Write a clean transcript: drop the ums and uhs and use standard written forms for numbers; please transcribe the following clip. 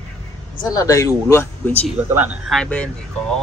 Rất là đầy đủ luôn quý anh chị và các bạn ạ. Hai bên thì có.